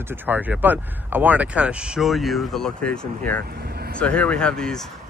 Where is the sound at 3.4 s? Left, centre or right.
Right.